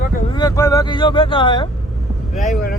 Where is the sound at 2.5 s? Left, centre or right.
Left.